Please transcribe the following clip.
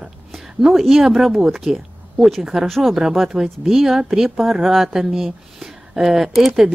Ну и обработки. Очень хорошо обрабатывать биопрепаратами. Это